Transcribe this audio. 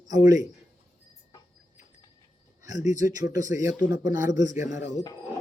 आवळे हळदीचं छोटंसं, यातून आपण अर्धच घेणार आहोत.